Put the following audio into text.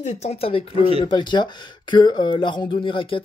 Détente avec le Palkia que la randonnée raquette.